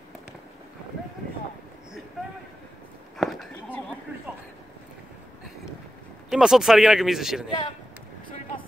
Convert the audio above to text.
今外さりげなくミスしてるね。